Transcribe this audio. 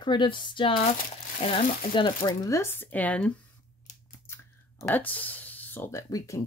Decorative stuff. And I'm going to bring this in so that we can